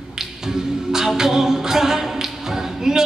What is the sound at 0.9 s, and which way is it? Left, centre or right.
A capella, centre.